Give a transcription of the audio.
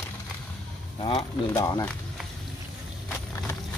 Đó, đường đỏ này.